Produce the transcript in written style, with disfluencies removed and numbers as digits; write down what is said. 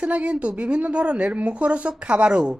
না কিন্তু বিভিন্ন ধরনের মুখরোচক খাবারও।